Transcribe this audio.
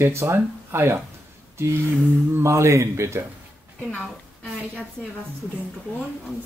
Jetzt rein? Ah ja, die Marleen bitte. Genau, ich erzähle was zu den Drohnen und